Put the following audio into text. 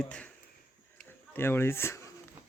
त्यावेळेस.